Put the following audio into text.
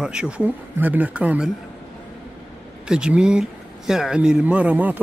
شوفوا المبنى كامل تجميل، يعني المرة ما.